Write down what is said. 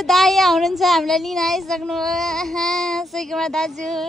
दाइ यहाँ हुनुहुन्छ, हामीलाई लिन आइसक्नु। कुमार दाजु।